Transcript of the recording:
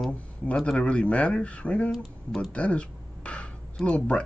Not that it really matters right now, but that is, it's a little bright.